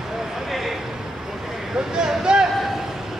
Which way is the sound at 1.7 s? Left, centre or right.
Right.